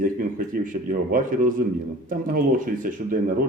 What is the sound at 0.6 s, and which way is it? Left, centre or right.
A man's voice, right.